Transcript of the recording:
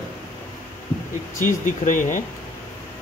एक चीज़ दिख रही है।